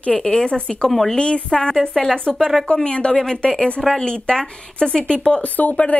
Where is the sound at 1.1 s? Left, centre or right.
Left.